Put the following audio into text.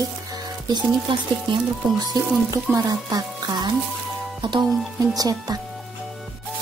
Di sini plastiknya berfungsi untuk meratakan atau mencetak.